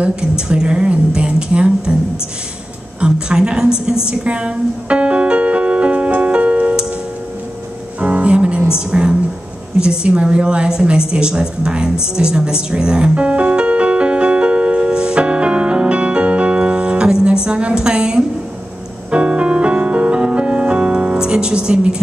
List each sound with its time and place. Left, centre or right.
0.0 s a woman's voice: centre
3.0 s a woman's voice: centre
8.0 s music: right
8.7 s a woman's voice: centre
9.8 s a sound: right
19.0 s music: right